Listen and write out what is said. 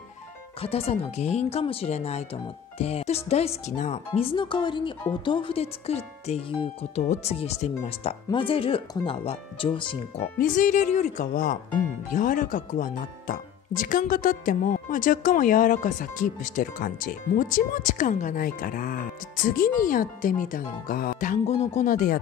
硬さの原因かもしれないと思って、私大好きな水の代わりにお豆腐で作るっていうことを次してみました。混ぜる粉は上新粉。水入れるよりかは、柔らかくはなった。時間が経っても、若干は柔らかさキープしてる感じ。もちもち感がないから、次にやってみたのが団子の粉でやっ